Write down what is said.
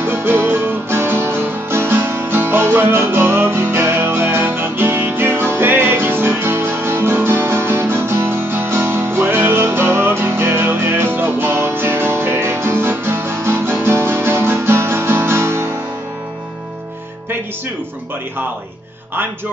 Oh, well, I love you, gal, and I need you, Peggy Sue. Well, I love you, gal, yes, I want you, Peggy Sue. Peggy Sue from Buddy Holly. I'm George.